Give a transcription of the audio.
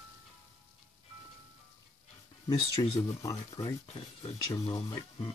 Mysteries of the mind, right? As Jim Rohn might